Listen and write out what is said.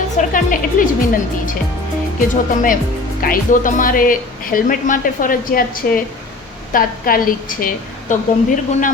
સરકારને એટલી જ વિનંતી છે કે જો તમે કાયદો તમારે હેલ્મેટ માટે ફરજિયાત છે, તાત્કાલિક છે, તો ગંભીર ગુના.